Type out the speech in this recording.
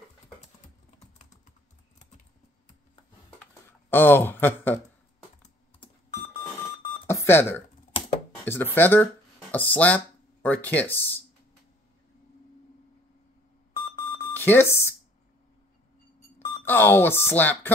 Oh, a feather. Is it a feather, a slap, or a kiss? Kiss? Oh, a slap.